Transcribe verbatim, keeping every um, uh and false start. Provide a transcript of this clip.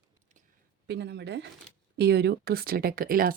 പിന്നെ നമ്മുടെ ഈ ഒരു ക്രിസ്റ്റൽ ടെക്ക്.